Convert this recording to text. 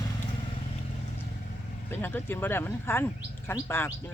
เป็นหยังคือกินบ่ได้ มันคัน คันปากกิน